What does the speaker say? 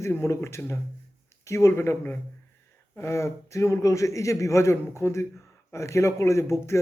তিনি মনে করছেন না। কি বলবেন আপনারা? তৃণমূল কংগ্রেসের এই যে বিভাজন, মুখ্যমন্ত্রী কেলগ কলেজে বক্তৃতা।